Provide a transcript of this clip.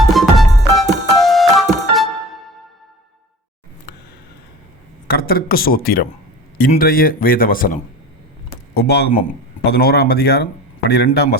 கர்த்தருக்கு சோத்திரம். இன்றைய வேதவசனம் உபாகமம் 11ஆம் அதிகாரம் 12ஆம்.